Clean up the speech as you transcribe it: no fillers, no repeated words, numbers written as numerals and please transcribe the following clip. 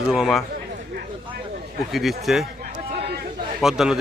মামা উকি দিচ্ছে পদ্মা নদী।